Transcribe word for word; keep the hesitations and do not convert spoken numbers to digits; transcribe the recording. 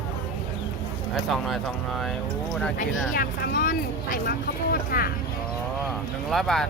ให้ส่องหน่อยส่องหน่อยอู้น่ากินอ่ะ อันนี้ยำแซลมอนใส่มะข้าวโพดค่ะ อ๋อหนึ่งร้อยบาท